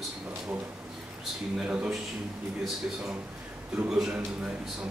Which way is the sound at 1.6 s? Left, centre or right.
Centre.